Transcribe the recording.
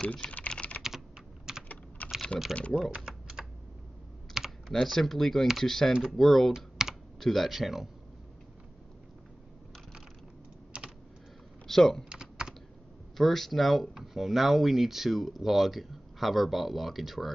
It's going to print world. And that's simply going to send world to that channel. So first, now we need to have our bot log into our